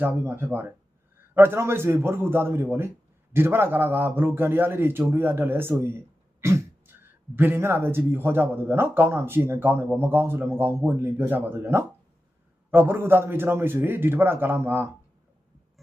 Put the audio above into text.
ကြားပေးမှာဖြစ်ပါတယ်။အဲ့တော့ကျွန်တော်မိတ်ဆွေဗုဒ္ဓဂုသားသမီးတွေပေါ့လေဒီတစ်ပတ်ကာလကဘလို့ကံတရားလေးတွေကြုံတွေ့ရတတ်လဲဆိုရင် ဘေလင်မျက်နှာပဲကြည့်ပြီးဟောကြပါတော့ဗျာနော်။ကောင်းတာမရှိရင်လည်းကောင်းတယ်ပေါ့၊မကောင်းဆိုလည်းမကောင်းပွင့်လင်းပြောကြပါတော့ဗျာနော်။အဲ့တော့ဗုဒ္ဓဂုသားသမီးကျွန်တော်မိတ်ဆွေတွေဒီတစ်ပတ်ကာလမှာ